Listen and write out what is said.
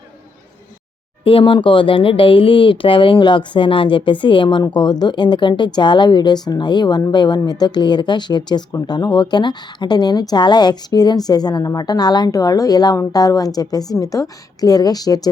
ఏమనుకోవద్దండి, daily travelling vlogs అయినా అని చెప్పేసి ఏమనుకోవద్దు, ఎందుకంటే చాలా వీడియోస్ ఉన్నాయి. One by one మీతో క్లియర్గా షేర్ చేసుకుంటాను, ఓకేనా? అంటే నేను చాలా ఎక్స్పీరియన్స్ చేశాను అనమాట. నాలాంటి వాళ్ళు ఎలా ఉంటారు అని చెప్పేసి మీతో క్లియర్గా షేర్.